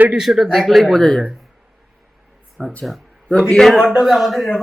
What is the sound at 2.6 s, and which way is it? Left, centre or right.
A man's voice, centre.